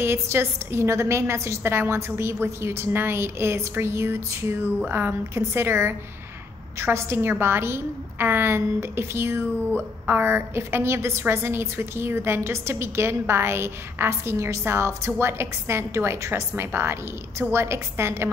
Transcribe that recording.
It's just, the main message that I want to leave with you tonight is for you to consider trusting your body. And if any of this resonates with you, then just to begin by asking yourself, to what extent do I trust my body? To what extent am